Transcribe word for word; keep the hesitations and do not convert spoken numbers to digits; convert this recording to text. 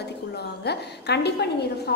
கொள்ளுவாங்க. கண்டிப்பாக நீங்கள் இதை.